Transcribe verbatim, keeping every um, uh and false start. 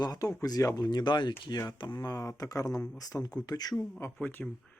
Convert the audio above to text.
Заготовку з яблуні, да, які я там на токарному станку точу, а потім.